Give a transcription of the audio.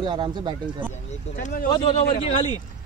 आराम से बैटिंग कर जाएंगे। एक दो ओवर की खाली।